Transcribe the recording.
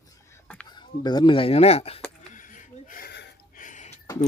เดินเหนื่อยนะเนี่ย